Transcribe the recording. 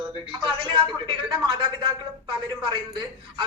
അപ്പൊ അതിൽ ആ കുട്ടികളുടെ മാതാപിതാക്കൾ പലരും പറയുന്നത്.